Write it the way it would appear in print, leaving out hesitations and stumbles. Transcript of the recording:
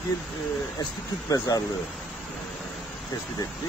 Bir eski Türk mezarlığı tespit ettik.